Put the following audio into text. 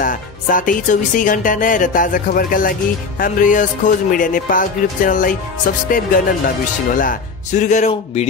साथै 24 घण्टा नयाँ र ताजा खबरका लागि हाम्रो यस खोज मिडिया नेपाल युट्युब च्यानललाई सब्स्क्राइब गर्न नबिर्सिनुहोला। सुरु गरौँ।